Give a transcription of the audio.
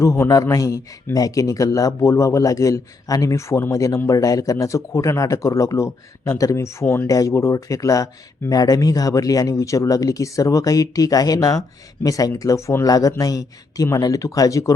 होणार नाही, मॅकॅनिकलला बोलवावं लागेल. आणि मी फोनमध्ये नंबर डायल करण्याचं खोटं नाटक करू लागलो. नंतर मी फोन डॅशबोर्डवर फेकला. मॅडमही घाबरली आणि विचारू लागली की सर्व काही ठीक आहे ना? मी सांगितलं, फोन लागत नाही. ती म्हणाली, तू काळजी करू.